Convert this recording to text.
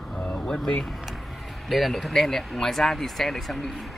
USB. Đây là nội thất đen đấy. Ngoài ra thì xe được trang bị.